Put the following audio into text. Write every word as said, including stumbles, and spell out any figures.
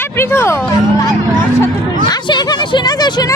পৃথু, আসো এখানে, শোনা যাও, শোনা।